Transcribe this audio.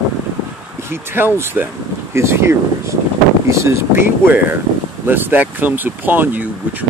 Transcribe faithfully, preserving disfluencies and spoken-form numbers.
He tells them, his hearers, he says, beware lest that comes upon you which